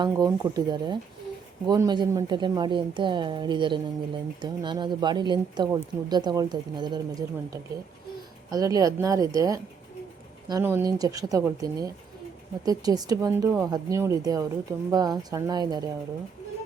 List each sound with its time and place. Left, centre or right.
0.0 s a woman's voice: centre